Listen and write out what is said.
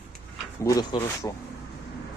Буде хорошо.